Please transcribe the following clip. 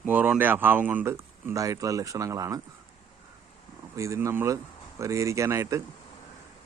ബോറോണിന്റെ അഭാവം കൊണ്ട് ഉണ്ടായിട്ടുള്ള ലക്ഷണങ്ങളാണ്. അപ്പോൾ ഇതിന് നമ്മൾ പരിഹരിക്കാനായിട്ട്.